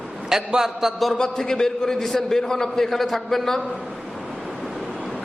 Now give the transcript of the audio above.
একবার তার দরবার থেকে বের করে দিয়েছেন, বের হন, আপনি এখানে থাকবেন না।